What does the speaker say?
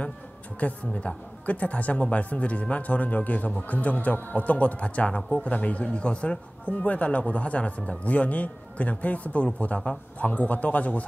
좋겠습니다. 끝에 다시 한번 말씀드리지만 저는 여기에서 뭐 금전적 어떤 것도 받지 않았고, 그 다음에 이것을 홍보해달라고도 하지 않았습니다. 우연히 그냥 페이스북을 보다가 광고가 떠가지고.